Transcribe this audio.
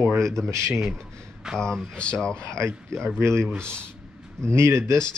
For the machine. So I really was needed this.